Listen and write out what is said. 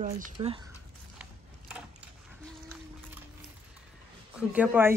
আসবে। খুব পাই।